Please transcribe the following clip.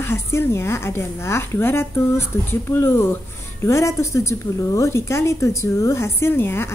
Hasilnya adalah 270. 270 dikali 7 hasilnya